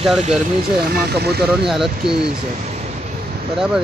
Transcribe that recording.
ગરમી છે એમાં કબૂતરોની હાલત કેવી છે, બરાબર.